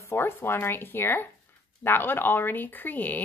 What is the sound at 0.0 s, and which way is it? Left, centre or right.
Speech, left.